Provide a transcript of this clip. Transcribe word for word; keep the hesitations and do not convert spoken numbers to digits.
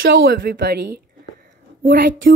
Show everybody what I do.